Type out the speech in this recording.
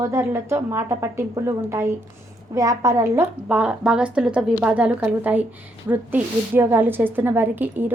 సోదరులతో మాట పట్టింపులు ఉంటాయి. వ్యాపారాల్లో భాగస్తులతో వివాదాలు కలుగుతాయి. వృత్తి ఉద్యోగాలు చేస్తున్న వారికి ఈ.